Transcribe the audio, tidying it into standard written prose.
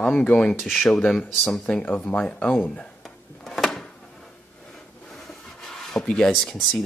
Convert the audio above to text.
I'm going to show them something of my own. Hope you guys can see